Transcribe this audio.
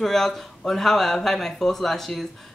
Tutorials on how I apply my false lashes.